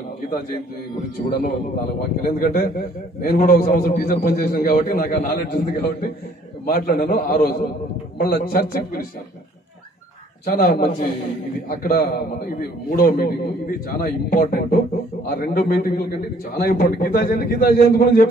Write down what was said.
గీతా జయంతి గురించి కూడాను నాలుగు వాక్యాలు, ఎందుకంటే నేను కూడా ఒక సంవత్సరం టీచర్ పనిచేసాను కాబట్టి నాకు ఆ నాలెడ్జ్ ఉంది కాబట్టి మాట్లాడాను ఆ రోజు. మళ్ళీ చర్చికి పిలిచారు, చాలా మంచి ఇది అక్కడ. ఇది మూడవ మీటింగ్, ఇది చాలా ఇంపార్టెంట్. ఆ రెండు మీటింగ్ల కంటే ఇది చాలా ఇంపార్టెంట్. గీతా జయంతి గురించి.